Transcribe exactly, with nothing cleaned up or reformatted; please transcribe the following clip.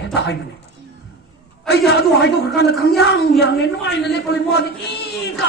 ꯍꯦꯛꯇ ꯍꯥꯏꯕꯅꯦ꯫ ꯑꯩꯗꯤ ꯑꯗꯨ ꯍꯥꯏꯗꯣꯛꯈ꯭ꯔꯀꯥꯟꯗ ꯈꯪꯌꯥꯡ ꯌꯥꯡꯉꯦ, ꯅꯨꯡꯉꯥꯏꯅ ꯂꯦꯞꯄ ꯂꯩ꯫ ꯃꯥꯗꯤ ꯏ।